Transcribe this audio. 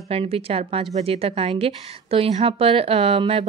Husband भी 4-5 बजे तक आएंगे। तो यहाँ पर मैं।